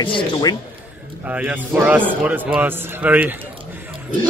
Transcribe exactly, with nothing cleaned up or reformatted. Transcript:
To win? Uh, yes, for us, what it was very.